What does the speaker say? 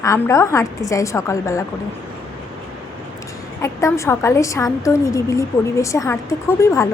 আমরাও হাঁটতে যাই সকালবেলা করে। একদম সকালে শান্ত নিরিবিলি পরিবেশে হাঁটতে খুবই ভালো।